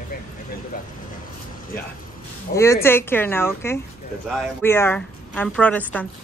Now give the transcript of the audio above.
Yeah. You take care now, okay? Because I am. We are. I'm Protestant.